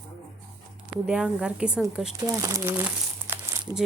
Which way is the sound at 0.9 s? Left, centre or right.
Centre.